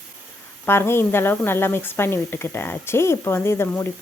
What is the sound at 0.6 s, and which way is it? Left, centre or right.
Speech, left.